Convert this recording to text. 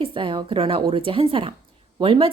했어요. 그러나 오로지 한 사람. 얼마